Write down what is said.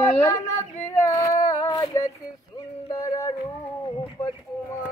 विराजति सुंदर रूप।